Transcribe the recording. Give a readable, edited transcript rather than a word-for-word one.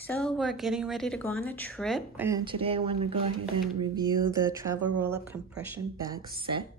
So we're getting ready to go on a trip, and today I want to go ahead and review the travel roll-up compression bag set.